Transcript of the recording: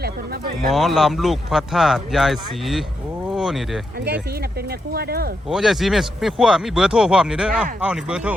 หมอลำลูกพระธาตุยายสีโอ้นี่เด้ อันยายสีน่ะเป็นแม่ครัวเด้อ โอ้ยายสีมีครัวมีเบอร์โทรพร้อมนี่เด้อเอ้านี่เบอร์โทร